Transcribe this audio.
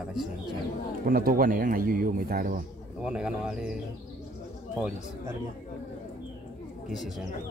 Chisemi chiaye. Buna tokwana iga ng'ai oyio omoito are bono? Bono iga noo are police Kisii Central.